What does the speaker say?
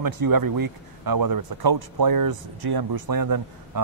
Coming to you every week, whether it's the coach, players, GM Bruce Landon,